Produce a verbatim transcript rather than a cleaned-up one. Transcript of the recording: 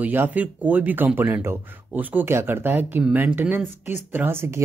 या फिर कोई भी कंपोनेंट हो, उसको क्या करता है कि मेंटेनेंस किस तरह से किया।